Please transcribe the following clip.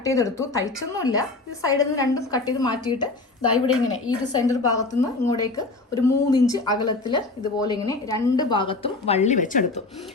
ചെയ്തെടുത്തു. തയ്ച്ചൊന്നുമില്ല, ഈ സൈഡിൽ നിന്ന് രണ്ടും കട്ട് ചെയ്ത് മാറ്റിയിട്ട് ഇതാ ഇവിടെ ഇങ്ങനെ ഈ ഒരു സെൻറ്റർ ഭാഗത്തുനിന്ന് ഇങ്ങോട്ടേക്ക് ഒരു 3 ഇഞ്ച് അകലത്തിൽ ഇതുപോലെ ഇങ്ങനെ രണ്ട് ഭാഗത്തും വള്ളി വെച്ചെടുത്തു.